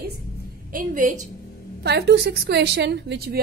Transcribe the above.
In which 5 to 6 question which we